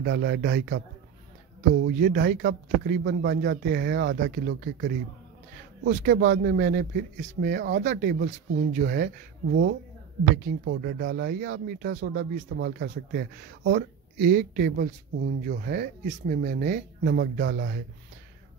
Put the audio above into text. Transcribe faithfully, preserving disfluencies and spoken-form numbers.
डाला है, ढाई कप। तो ये ढाई कप तकरीबन बन जाते हैं आधा किलो के करीब। उसके बाद में मैंने फिर इसमें आधा टेबल स्पून जो है वो बेकिंग पाउडर डाला है, या आप मीठा सोडा भी इस्तेमाल कर सकते हैं। और एक टेबल स्पून जो है इसमें मैंने नमक डाला है।